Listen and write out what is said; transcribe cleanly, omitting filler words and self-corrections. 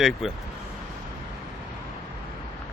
있고요.